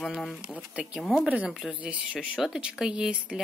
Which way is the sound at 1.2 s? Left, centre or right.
Right.